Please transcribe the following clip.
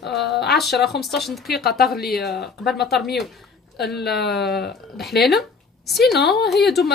10 15 دقيقة تغلي قبل ما ترميو الحلالم. Sinon هي دوما.